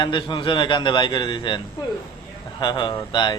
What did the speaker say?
কান্দে শুনছেন, ওই কান্দে বাই করে দিয়েছেন। তাই।